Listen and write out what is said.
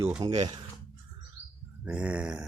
อยู่ของแก นี่